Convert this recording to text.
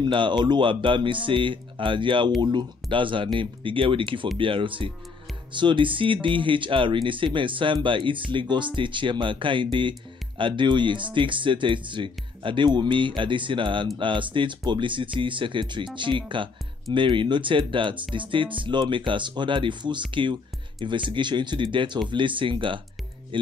Na Oluwabamise Anyawolu, that's her name, the girl with the key for BRT. So the CDHR, in a statement signed by its Lagos State Chairman Kehinde Adeoye, State Secretary Adewumi Adesina, and State Publicity Secretary Chika Mary, noted that the state lawmakers ordered a full-scale investigation into the death of late singer.